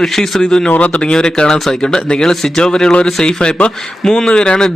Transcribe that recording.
ഋഷി, ശ്രീതു, നോറ തുടങ്ങിയവരെ കാണാൻ സാധിക്കുന്നുണ്ട്. നിങ്ങൾ സിജോ വരെയുള്ളവർ സേഫ് ആയപ്പോൾ 3 പേരാണ്.